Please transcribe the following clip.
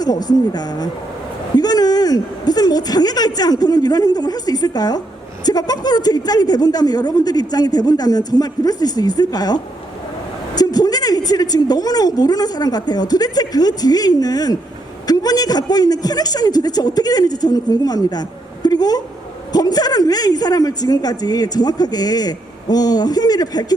수가 없습니다. 이거는 무슨 뭐 장애가 있지 않고는 이런 행동을 할 수 있을까요? 제가 거꾸로 제 입장이 돼본다면, 여러분들의 입장이 돼본다면 정말 그럴 수 있을까요? 지금 본인의 위치를 지금 너무너무 모르는 사람 같아요. 도대체 그 뒤에 있는 그분이 갖고 있는 커넥션이 도대체 어떻게 되는지 저는 궁금합니다. 그리고 검찰은 왜 이 사람을 지금까지 정확하게 혐의를 밝히고